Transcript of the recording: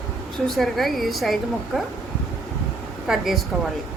చూసారుగా, ఈ సైజు ముక్క కట్ చేసుకోవాలి.